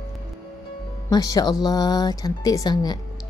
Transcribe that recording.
Masya Allah, cantik sangat.